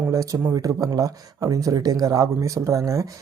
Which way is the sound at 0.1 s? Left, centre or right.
Right.